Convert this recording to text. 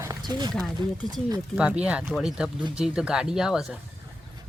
ચેવી ગાડી હતી, ચેવી હતી. ભાભી, આ ધોળી ધપ દૂધ જેવી તો ગાડી આવે છે.